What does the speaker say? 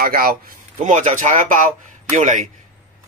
膠，咁我就拆一包要嚟。